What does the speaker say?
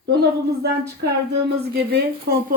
Dolabımızdan çıkardığımız gibi kompost.